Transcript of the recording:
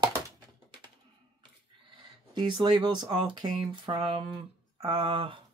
These labels all came from